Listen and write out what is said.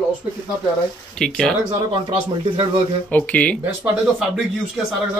Blouse पे कितना प्यारा है। ठीक है। सारा का सारा contrast multi thread work है। Okay. Best part है जो फैब्रिक यूज किया सारा का।